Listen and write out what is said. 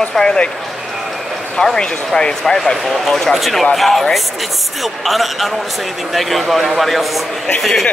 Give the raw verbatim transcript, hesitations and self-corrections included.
Was probably like Power Rangers was probably inspired by Voltron. But you know, Power, now, right? It's still, I don't, I don't want to say anything negative about anybody else's thing.